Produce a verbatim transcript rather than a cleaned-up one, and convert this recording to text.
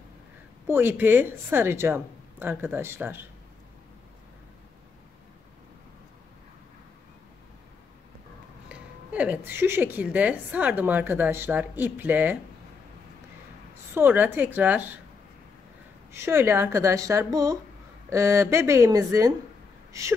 Bu ipi saracağım arkadaşlar. Evet, şu şekilde sardım arkadaşlar iple. Sonra tekrar şöyle arkadaşlar, bu e, bebeğimizin şu